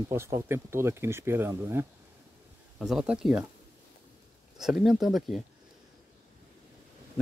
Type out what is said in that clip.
Não posso ficar o tempo todo aqui esperando, né? Mas ela tá aqui, ó. Tá se alimentando aqui.